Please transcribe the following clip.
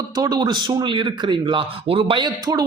ஒரு சூழ்நிலை இருக்கிறீங்களா? ஒரு பயத்தோடு.